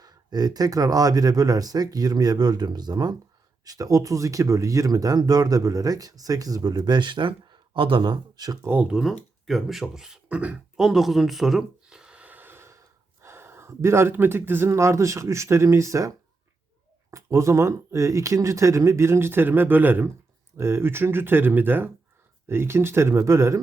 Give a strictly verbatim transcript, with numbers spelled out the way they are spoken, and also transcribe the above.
E, tekrar A bire bölersek yirmiye böldüğümüz zaman işte otuz iki bölü yirmiden dörde bölerek sekiz bölü beşten Adana şıkkı olduğunu görmüş oluruz. on dokuzuncu soru. Bir aritmetik dizinin ardışık üç terimi ise o zaman e, ikinci terimi birinci terime bölerim. E, üçüncü terimi de e, ikinci terime bölerim.